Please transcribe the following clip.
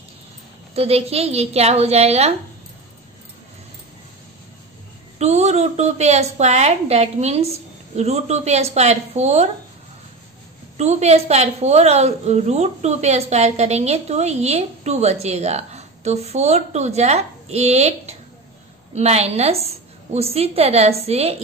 तो देखिए ये क्या हो जाएगा, 2 √2 पे square that means √2 पे स्क्वायर 4, 2 पे स्क्वायर 4 और √2 पे स्क्वायर करेंगे तो ये 2 बचेगा। तो 4 2 जा 8 माइनस उसी तरह से।